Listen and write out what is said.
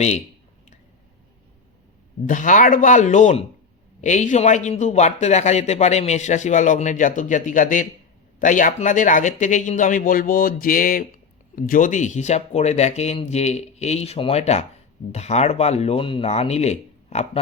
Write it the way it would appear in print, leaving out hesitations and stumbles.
ধার বা লোন এই সময় কিন্তু বাড়তে দেখা যেতে পারে মেষ রাশি বা লগ্নের জাতক জাতিকাদের। তাই আপনাদের আগের থেকেই কিন্তু আমি বলবো যে যদি হিসাব করে দেখেন যে এই সময়টা ধার বা লোন না নিলে আপনার।